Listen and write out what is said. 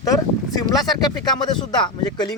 तर सिमलासारख्या पिकामध्ये सुद्धा म्हणजे.